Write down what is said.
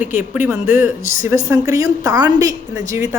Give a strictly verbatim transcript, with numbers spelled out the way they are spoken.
எப்படி வந்து சிவசங்கரியும் தாண்டி இந்த ஜீவிதா.